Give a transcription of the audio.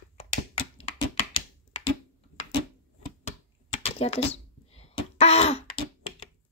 You got this. Ah!